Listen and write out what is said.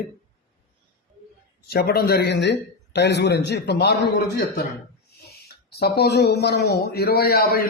చెప్పడం జరిగింది టైల్స్ గురించి. ఇప్పుడు మార్బుల్ గురించి చెప్తానండి. సపోజు మనము 20-50.